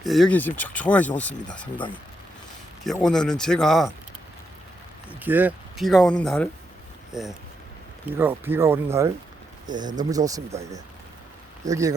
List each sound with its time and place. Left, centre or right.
0.0 s speech: centre
2.8 s speech: centre
5.2 s speech: centre